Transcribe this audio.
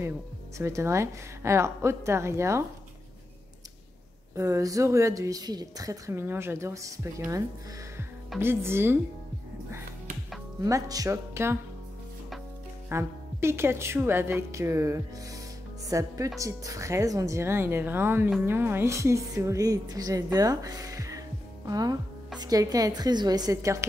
Mais bon, ça m'étonnerait. Alors, Otaria. Zorua de Issue, il est très très mignon, j'adore aussi ce Pokémon. Blitzy. Machoc. Un Pikachu avec sa petite fraise, on dirait. Il est vraiment mignon, hein, il sourit et tout, j'adore. Oh. Si quelqu'un est triste, vous voyez cette carte.